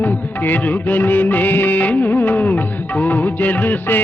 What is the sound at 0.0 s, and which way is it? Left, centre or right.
Music of bollywood, left.